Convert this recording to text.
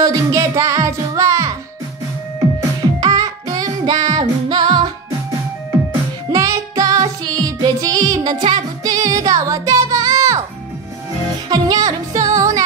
모든 게 다 좋아. 아름다운 너 내 것이 되지. 넌 차고 뜨거워 devil. 한여름.